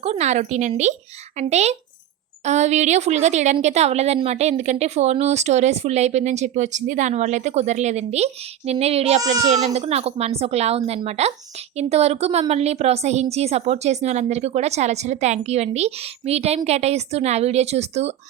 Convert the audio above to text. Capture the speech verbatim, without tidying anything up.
నా రొటీన్ అండి. అంటే వీడియో ఫుల్గా తీయడానికి అయితే అవ్వలేదన్నమాట. ఎందుకంటే phone storage full అయిపోయిందని చెప్పి వచ్చింది, దానివల్ల అయితే కుదరలేదండి. నిన్నే వీడియో అప్లోడ్ చేయనందుకు నాకు ఒక మనసు ఒకలా ఉందన్నమాట. ఇంతవరకు మమ్మల్ని ప్రోత్సహించి సపోర్ట్ చేసిన వాళ్ళందరికీ కూడా చాలా చాలా thank you అండి. మీ టైం కేటాయిస్తూ నా వీడియో చూస్తూ.